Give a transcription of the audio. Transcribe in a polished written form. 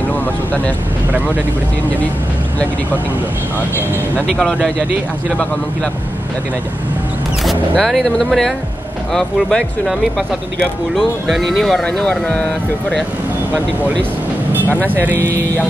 Lu sama Sultan ya, frame udah dibersihin, jadi ini lagi di coating dulu. Oke, nanti kalau udah jadi hasilnya bakal mengkilap, liatin aja. Nah ini teman-teman ya, full bike Tsunami pas 130, dan ini warnanya warna silver ya, bukan polish. Karena seri yang